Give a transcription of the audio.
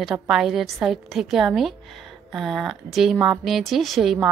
এটা পায়ের সাইড থেকে আমি যেই মাপ নিয়েছি সেই মাপ।